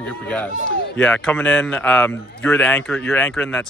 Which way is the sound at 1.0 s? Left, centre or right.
Centre.